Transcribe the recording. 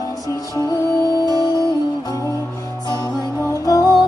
是處理，神為我攞。